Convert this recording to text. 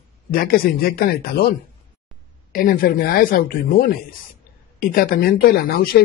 ya que se inyecta en el talón, en enfermedades autoinmunes y tratamiento de la náusea y